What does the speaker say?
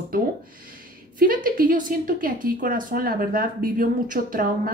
Tú. Fíjate que yo siento que aquí, corazón, la verdad, vivió mucho trauma.